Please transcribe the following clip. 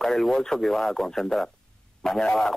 El bolso que vas a concentrar. Mañana vas a